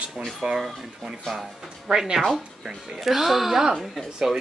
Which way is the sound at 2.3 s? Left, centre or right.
Centre.